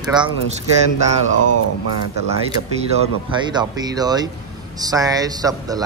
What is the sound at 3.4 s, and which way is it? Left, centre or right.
Speech, centre.